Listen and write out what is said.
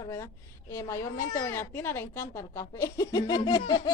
¿Verdad? Mayormente a doña Tina le encanta el café.